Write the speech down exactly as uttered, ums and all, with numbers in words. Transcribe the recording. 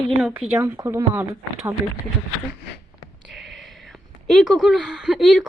Yine okuyacağım. Kolum ağrıdı tablet çocuktu. İlkokul ilk.